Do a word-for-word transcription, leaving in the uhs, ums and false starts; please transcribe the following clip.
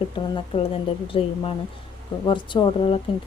കിട്ടണം എന്നൊക്കെ ഉള്ളത് എന്റെ ഒരു ഡ്രീമാണ്. കുറച്ച് ഓർഡറുകളൊക്കെ എനിക്ക്.